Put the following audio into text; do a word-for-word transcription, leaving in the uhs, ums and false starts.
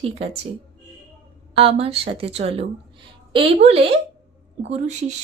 ঠিক আছে, আমার সাথে চলো। এই বলে গুরু শিষ্য।